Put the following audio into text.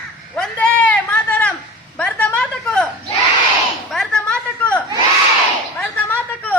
వందే మాతరం. భరత మాతకు, భరత మాతకు, భరత మాతకు.